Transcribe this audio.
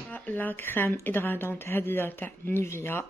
La crème hydratante هذه تاع نيفيا.